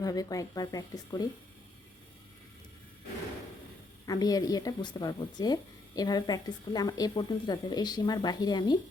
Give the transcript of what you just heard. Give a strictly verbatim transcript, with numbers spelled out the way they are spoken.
এভাবে কয়েকবার প্র্যাকটিস করি, আমি এর ইয়েটা বুঝতে পারবো যে এভাবে প্র্যাকটিস করলে আমার এ পর্যন্ত যেতে হবে, এই সীমার বাহিরে আমি।